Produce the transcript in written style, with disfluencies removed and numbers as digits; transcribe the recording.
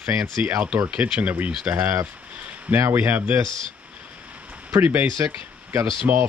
Fancy outdoor kitchen that we used to have. Now we have this pretty basic. Got a small